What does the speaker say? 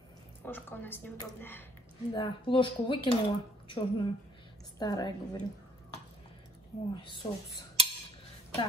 Ложка у нас неудобная. Да, ложку выкинула черную, старая, говорю. Ой, соус. Так.